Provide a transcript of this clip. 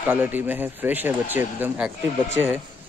Quality में है, fresh है बच्चे, एकदम एक्टिव बच्चे हैं।